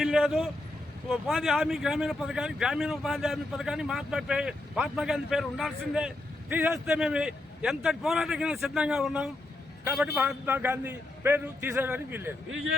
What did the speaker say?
లేదు. ఉపాధి హామీ గ్రామీణ పథకానికి, గ్రామీణ ఉపాధి హామీ పథకానికి మహాత్మా గాంధీ పేరు ఉండాల్సిందే. తీసేస్తే మేము ఎంతటి పోరాటానికైనా సిద్ధంగా ఉన్నాం. కాబట్టి మహాత్మా గాంధీ పేరు తీసేయడానికి వీల్లేదు.